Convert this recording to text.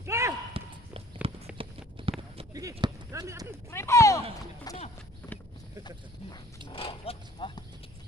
Sige, rami atin. Ripo!